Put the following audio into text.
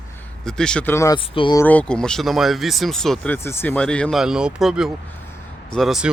2013 року. Машина має 837 оригінального пробігу. Зараз його